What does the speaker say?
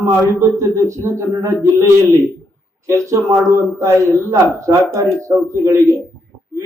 ನಮ್ಮ ಅವಿಭಕ್ತ ದಕ್ಷಿಣ ಕನ್ನಡ ಜಿಲ್ಲೆಯಲ್ಲಿ ಕೆಲಸ ಮಾಡುವಂತ ಎಲ್ಲ ಸಹಕಾರಿ ಸಂಸ್ಥೆಗಳಿಗೆ.